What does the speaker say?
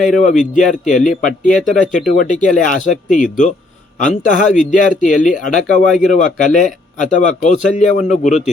ಇರುವ ವಿದ್ಯಾರ್ಥಿಯಲ್ಲಿ ಪಠ್ಯೇತರ ಚಟುವಟಿಕೆಯಲ್ಲಿ ಆಸಕ್ತಿ ಇದ್ದು, ಅಂತಹ ವಿದ್ಯಾರ್ಥಿಯಲ್ಲಿ ಅಡಕವಾಗಿರುವ ಕಲೆ ಅಥವಾ ಕೌಶಲ್ಯವನ್ನು ಗುರುತಿಸಿ.